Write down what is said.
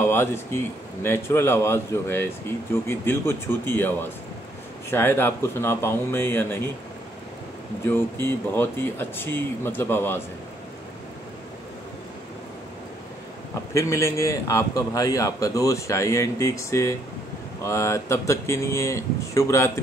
आवाज़ इसकी नेचुरल आवाज़ जो है इसकी, जो कि दिल को छूती है आवाज़, शायद आपको सुना पाऊँ मैं या नहीं, जो कि बहुत ही अच्छी मतलब आवाज़ है। अब फिर मिलेंगे आपका भाई आपका दोस्त शाही एंटीक से। तब तक के लिए शुभ रात्रि।